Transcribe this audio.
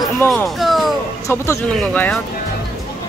어머, 저부터 주는 건가요?